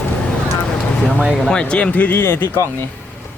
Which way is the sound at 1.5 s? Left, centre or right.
Centre.